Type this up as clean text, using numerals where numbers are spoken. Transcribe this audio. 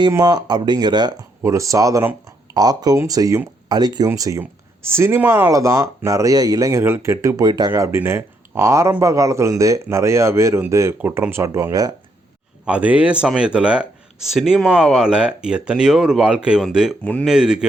Cinema அப்படிங்கிற ஒரு சாதனம் ஆக்கவும் செய்யும், அழிக்கவும் செய்யும். சினிமானால தான் நிறைய இளைஞர்கள் கெட்டு போயிட்டாங்க அப்படின்னு ஆரம்ப காலத்துலேருந்தே நிறையா பேர் வந்து குற்றம் சாட்டுவாங்க. அதே சமயத்தில் சினிமாவால் எத்தனையோ ஒரு வாழ்க்கை வந்து முன்னேறி இருக்குது.